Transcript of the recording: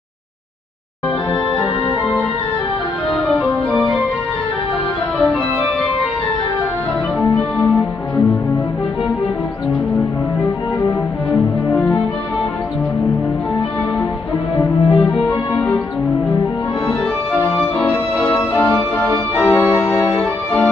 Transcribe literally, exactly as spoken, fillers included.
(no speech)